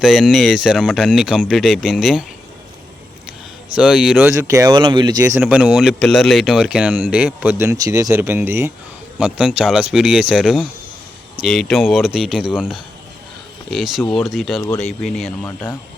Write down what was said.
అవన్నీ వేసారన్నమాట. అన్నీ కంప్లీట్ అయిపోయింది. సో ఈరోజు కేవలం వీళ్ళు చేసిన పని ఓన్లీ పిల్లర్లు వేయటం వరకేనండి. పొద్దున్నుంచి ఇదే సరిపోయింది. మొత్తం చాలా స్పీడ్గా వేశారు. వేయటం, ఓడ తీయటం. ఇదిగోండి, వేసి ఓడ తీయటాలు కూడా అయిపోయినాయి అనమాట.